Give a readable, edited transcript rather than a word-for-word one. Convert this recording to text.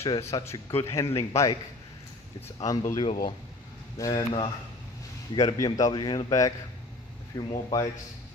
Such a good handling bike. It's unbelievable. Then you got a BMW in the back, a few more bikes.